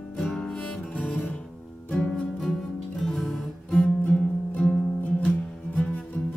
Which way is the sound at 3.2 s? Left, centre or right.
Centre.